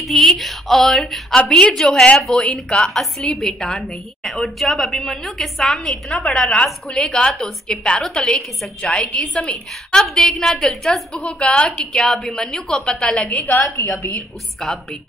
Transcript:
थी और अबीर जो है वो इनका असली बेटा नहीं है। और जब अभिमन्यु के सामने इतना बड़ा राज खुलेगा तो उसके पैरों तले खिसक जाएगी जमीन। अब देखना दिलचस्प होगा कि क्या अभिमन्यु को पता लगेगा कि अबीर उसका बेटा।